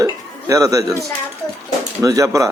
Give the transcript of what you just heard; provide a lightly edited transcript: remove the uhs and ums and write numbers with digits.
ఏరా తేజన్స్, నువ్వు చెప్పరా.